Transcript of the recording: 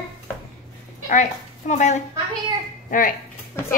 All right, come on, Bailey. I'm here. All right.